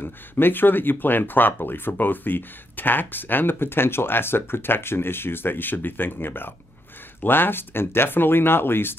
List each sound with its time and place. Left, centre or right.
0.0 s speech: left